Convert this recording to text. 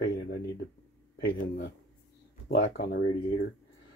painted. I need to paint in the black on the radiator.